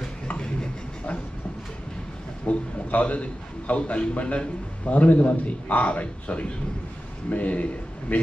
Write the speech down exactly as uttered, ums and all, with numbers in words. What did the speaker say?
මො- කවදද කවුද නලින් බණ්ඩාර? පාර්ලිමේන්තු මන්ත්‍රී. ආ, රයිට්, සෝරි. මේ.